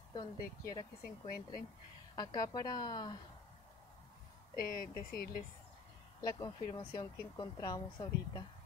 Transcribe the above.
Donde quiera que se encuentren. Acá para decirles la confirmación que encontramos ahorita.